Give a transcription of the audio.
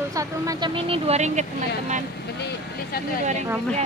Satu macam ini 2 ringgit, teman-teman. Beli satu aja. 2 ringgit ya.